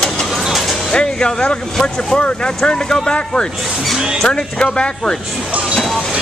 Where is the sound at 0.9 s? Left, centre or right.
Left.